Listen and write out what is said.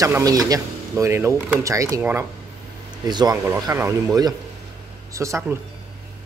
150.000 nhá. Nồi này nấu cơm cháy thì ngon lắm. Thì giòn của nó khác nào như mới rồi, xuất sắc luôn.